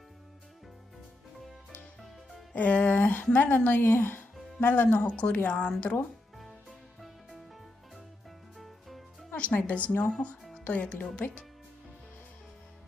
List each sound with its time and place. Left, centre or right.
2.5 s music: left
2.9 s speech: left
4.6 s speech: left
5.0 s speech: left
5.9 s speech: left
8.5 s music: centre
9.3 s speech: left